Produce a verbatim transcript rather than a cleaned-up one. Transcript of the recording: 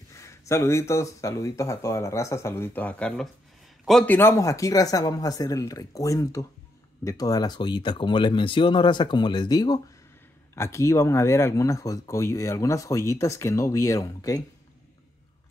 Saluditos, saluditos a toda la raza, saluditos a Carlos. Continuamos aquí, raza, vamos a hacer el recuento de todas las joyitas. Como les menciono, raza, como les digo, aquí vamos a ver algunas, algunas joyitas que no vieron, ¿ok?